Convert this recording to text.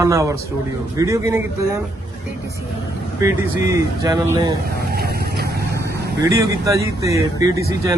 Hour studio. Video کیہنے کیتا جان؟ PTC channel نے ویڈیو کیتا جی تے PTC channel.